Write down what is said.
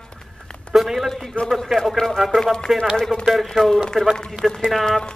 To nejlepší letecké akrobaci na Helikopter Show v roce 2013.